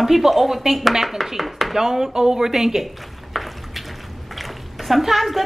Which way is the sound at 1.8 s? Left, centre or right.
Centre.